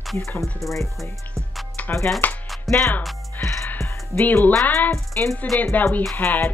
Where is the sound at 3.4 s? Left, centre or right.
Centre.